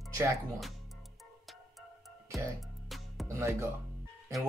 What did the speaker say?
Track 1. Okay, and let go. And